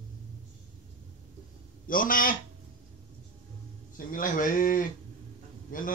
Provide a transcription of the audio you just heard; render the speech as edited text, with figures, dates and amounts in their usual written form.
Yo neh. Sing milih wae.